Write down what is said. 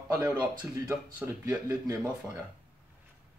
Og lave det om til liter, så det bliver lidt nemmere for jer.